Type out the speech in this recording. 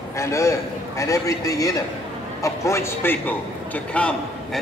And earth and everything in it, appoints people to come.